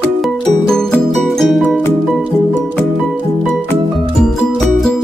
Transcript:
(no speech)